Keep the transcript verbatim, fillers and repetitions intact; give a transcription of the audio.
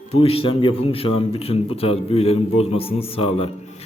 Bu işlem yapılmış olan bütün bu tarz büyülerin bozmasını sağlar.